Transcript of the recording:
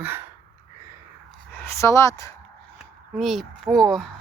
Салат мій по.